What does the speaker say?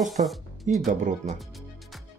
Просто и добротно.